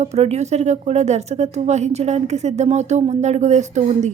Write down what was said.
ప్రొడ్యూసర్గా కూడా దర్శకత్వం వహించడానికి సిద్ధమవుతూ ముందడుగు వేస్తూ ఉంది.